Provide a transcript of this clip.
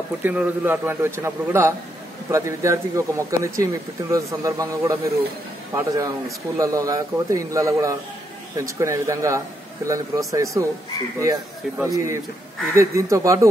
పుట్టినరోజులు అటువంటి వచ్చినప్పుడు కూడా ప్రతి విద్యార్థికి ఒక మొక్కనిచ్చి మీ పుట్టినరోజు సందర్భంగా కూడా మీరు పాఠశాల స్కూళ్ళల్లో కాకపోతే ఇండ్లలో కూడా పెంచుకునే విధంగా పిల్లల్ని ప్రోత్సహిస్తూ ఇదే దీంతో పాటు.